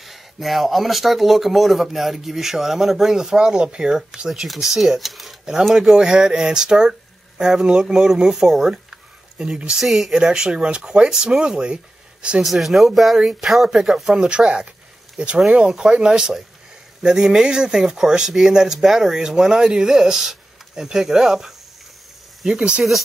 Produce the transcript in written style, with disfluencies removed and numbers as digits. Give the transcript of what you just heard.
Now, I'm going to start the locomotive up now to give you a show, and I'm going to bring the throttle up here so that you can see it. And I'm going to go ahead and start having the locomotive move forward. And you can see it actually runs quite smoothly since there's no battery power pickup from the track. It's running along quite nicely. Now, the amazing thing, of course, being that it's battery, is when I do this and pick it up, you can see this.